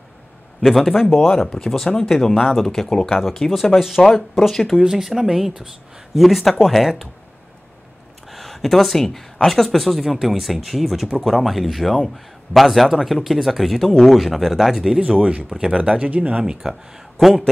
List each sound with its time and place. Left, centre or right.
0.6 s speech: centre
2.3 s speech: centre
2.6 s speech: centre
4.6 s speech: centre
8.3 s speech: centre
15.0 s speech: right
16.5 s speech: centre